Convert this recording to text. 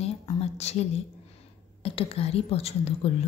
আমার ছেলে একটা গাড়ি পছন্দ করলো।